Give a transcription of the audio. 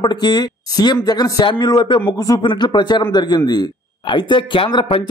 CM Jagan Samuel వైపే మొగ్గు చూపినట్లు ప్రచారం జరిగింది. అయితే కేంద్ర